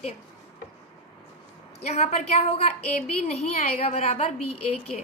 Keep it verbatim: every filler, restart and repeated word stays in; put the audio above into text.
यहाँ पर क्या होगा, ए बी नहीं आएगा बराबर बी ए के।